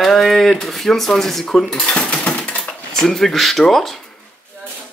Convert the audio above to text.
24 Sekunden. Sind wir gestört?